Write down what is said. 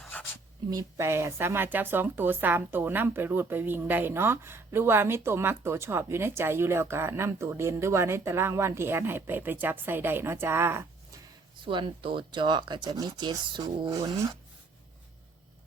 มี8สามารถจับ2ตัว3ตัวนำไปรูดไปวิ่งได้เนาะหรือว่ามีตัวมักตัวชอบอยู่ในใจอยู่แล้วก็นำตัวเด่นหรือว่าในตารางวันที่แอดให้ไปไปจับใส่ได้เนาะจ้า ส่วนตัวเจาะก็จะมี70